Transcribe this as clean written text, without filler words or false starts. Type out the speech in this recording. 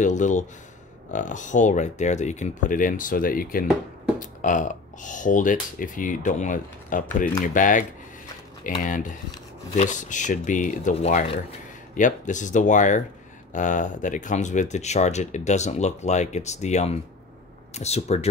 A little hole right there that you can put it in so that you can hold it if you don't want to put it in your bag. And this should be the wire. Yep, this is the wire that it comes with to charge it. It doesn't look like it's the super